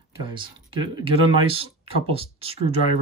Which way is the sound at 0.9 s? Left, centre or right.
Right.